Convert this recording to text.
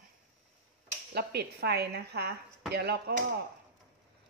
เราปิดไฟนะคะ เดี๋ยวเราก็